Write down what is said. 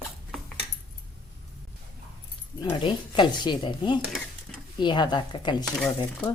ನೋಡಿ, ಕಲಸಿದ್ದೀನಿ. ಈ ಹದಕ್ಕೆ ಕಲಸಿಕೋಬೇಕು.